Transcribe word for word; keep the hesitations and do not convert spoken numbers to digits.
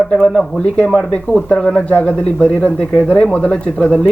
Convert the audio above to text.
ಪಟ್ಟಗಳನ್ನು ಹೋಲಿಕೆ ಮಾಡಬೇಕು, ಉತ್ತರಗಳನ್ನ ಜಾಗದಲ್ಲಿ ಬರೀರಂತೆ ಕೇಳಿದರೆ, ಮೊದಲ ಚಿತ್ರದಲ್ಲಿ.